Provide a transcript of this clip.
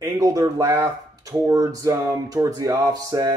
angle their lath towards the offset.